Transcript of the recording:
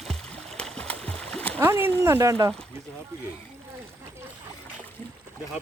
ആ, നീന്തുന്നുണ്ട് കണ്ടോ. He's a happy guy.